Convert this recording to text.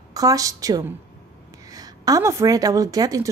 Costume. I'm afraid I will get into